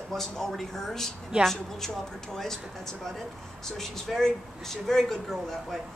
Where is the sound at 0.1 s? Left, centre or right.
Centre.